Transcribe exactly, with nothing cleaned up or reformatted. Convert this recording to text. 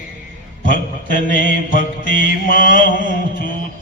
ભક્તને ભક્તિમાં હું છું.